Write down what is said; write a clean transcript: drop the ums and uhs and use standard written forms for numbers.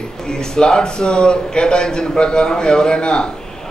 ఈ స్లాట్స్ కేటాయించిన ప్రకారం ఎవరైనా